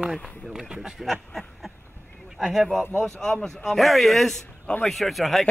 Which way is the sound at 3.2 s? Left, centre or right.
Centre.